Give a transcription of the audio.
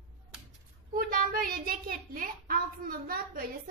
Buradan böyle ceketli, altında da böyle